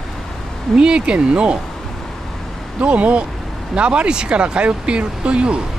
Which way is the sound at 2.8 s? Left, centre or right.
Right.